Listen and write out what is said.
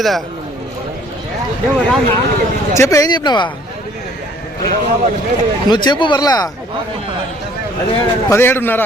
చెప్పు, ఏం చెప్పినావా నువ్వు? చెప్పు పర్లా. 17.5.